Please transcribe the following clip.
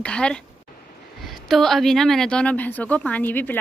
घर। तो अभी ना मैंने दोनों भैंसों को पानी भी पिला।